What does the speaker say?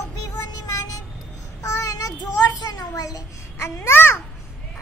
भी वो नहीं माने तो है ना जोर से नो बोले, अन्ना।